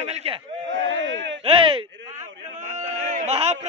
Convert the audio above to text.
ಏಯ್. ಮಹಾಪ್ರಭು.